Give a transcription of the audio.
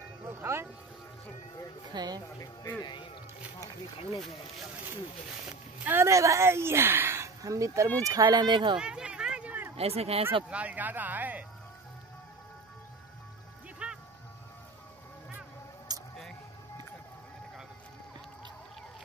अरे भाई हम भी तरबूज खा लें, देखो ऐसे खाएं सब। लाल ज्यादा है।